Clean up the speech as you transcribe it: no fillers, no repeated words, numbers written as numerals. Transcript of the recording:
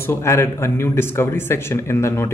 Also added a new discovery section in the